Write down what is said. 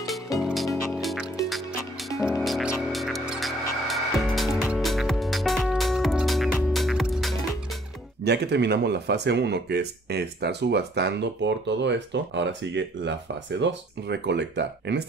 Ya que terminamos la fase 1, que es estar subastando por todo esto, ahora sigue la fase 2, recolectar. En esta